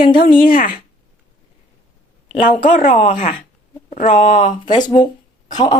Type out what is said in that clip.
ยงเท่านี้ค่ะ เราก็รอค่ะ รอ Facebook เขาเอา